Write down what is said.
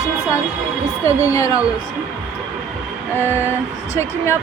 Sen istediğin yere alıyorsun. Çekim yap.